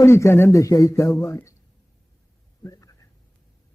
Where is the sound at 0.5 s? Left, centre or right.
Left.